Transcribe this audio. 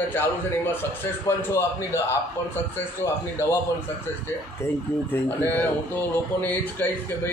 ચાલુ છે ને એમાં સક્સેસ પણ છો, આપ પણ સક્સેસ છો, આપની દવા પણ સક્સેસ છે. Thank you, thank you. અને હું તો લોકોને એ જ કહીશ કે ભાઈ.